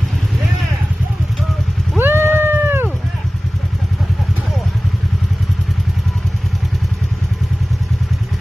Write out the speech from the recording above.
Yeah! Woo!